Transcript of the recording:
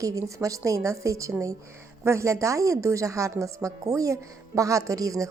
Він смачний, насичений. Виглядає, дуже гарно смакує, багато різних.